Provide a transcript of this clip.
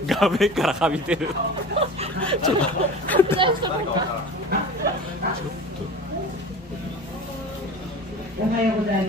画面からはみ出る。ちょっと。おはようございます。